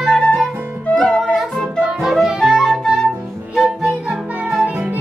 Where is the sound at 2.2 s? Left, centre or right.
Centre.